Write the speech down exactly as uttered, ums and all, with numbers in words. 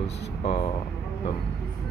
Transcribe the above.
Or um.